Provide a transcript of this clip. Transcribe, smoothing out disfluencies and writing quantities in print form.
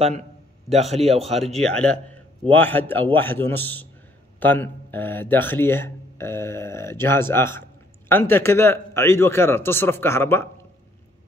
طن داخلية أو خارجية على 1 أو 1.5 طن داخلية جهاز آخر. أنت كذا أعيد وأكرر تصرف كهرباء.